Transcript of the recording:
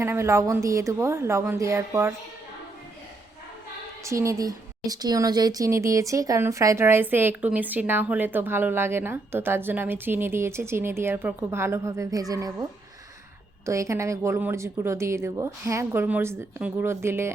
এখানে আমি লবণ দিয়ে দেবো। লবণ দেওয়ার পর চিনি দিই, মিষ্টি অনুযায়ী চিনি দিয়েছি, কারণ ফ্রাইড রাইসে একটু মিষ্টি না হলে তো ভালো লাগে না, তো তার জন্য আমি চিনি দিয়েছি। চিনি দেওয়ার পর খুব ভালোভাবে ভেজে নেব। তো এখানে আমি গোলমরিচ গুঁড়ো দিয়ে দেবো। হ্যাঁ, গোলমরিচ গুঁড়ো দিলে